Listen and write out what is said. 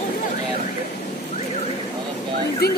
Monyet. Monyet guys. Anjing.